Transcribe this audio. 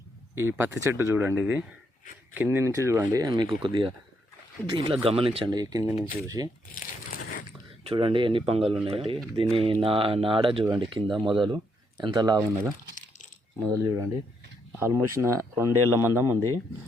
ఈ పత్తి చెట్టు చూడండి, ఇది కింది నుంచి చూడండి, మీకు కొద్దిగా దీంట్లో గమనించండి. కింది నుంచి చూసి చూడండి ఎన్ని పంగలు ఉన్నాయి. దీని నాడ చూడండి, కింద మొదలు ఎంత లావు ఉన్నదో మొదలు చూడండి. ఆల్మోస్ట్ 2 ఏళ్ల మందం ఉంది.